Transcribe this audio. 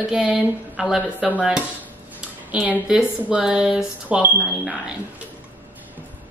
Again, I love it so much. And this was $12.99.